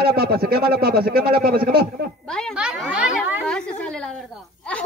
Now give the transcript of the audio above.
La papa, se quema la papa, se quema la papa, se quemó. Vaya, vaya, vaya, se sale la verdad.